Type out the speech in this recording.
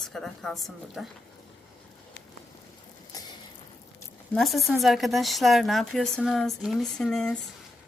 Kadar kalsın burada. Nasılsınız arkadaşlar? Ne yapıyorsunuz? İyi misiniz?